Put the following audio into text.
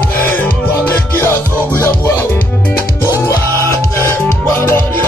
Kwabekire ase obuya bwao, korwa ase kwarorire.